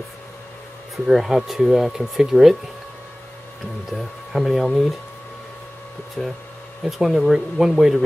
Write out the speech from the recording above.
Figure out how to configure it and how many I'll need. But it's one way to